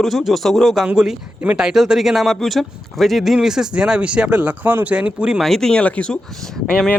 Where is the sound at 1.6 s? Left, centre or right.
Centre.